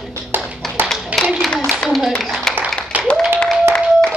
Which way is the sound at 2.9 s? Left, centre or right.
Right.